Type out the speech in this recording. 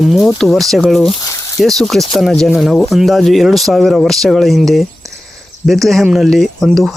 30 ವರ್ಷಗಳು. ಯೇಸು ಕ್ರಿಸ್ತನ ಜನನವು ಅಂದಾಜು 2000 ವರ್ಷಗಳ ಹಿಂದೆ ಬೆತ್ಲೆಹೇಮ್ನಲ್ಲಿ ಒಂದು.